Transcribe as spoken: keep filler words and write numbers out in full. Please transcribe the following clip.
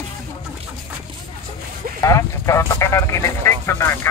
Juga untuk energi listrik tenaga.